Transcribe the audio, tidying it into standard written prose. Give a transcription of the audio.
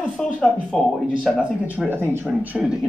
I thought of that before, what you just said, and I think it's really true that, you